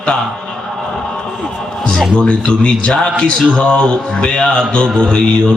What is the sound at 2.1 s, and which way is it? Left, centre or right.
A man's voice, centre.